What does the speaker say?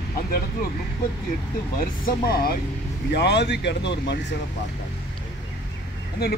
அந்த இடத்துல ஒரு 38 வருஷமாய் வியாதி கடந்த ஒரு மனுஷனை பார்த்தாங்க. அந்த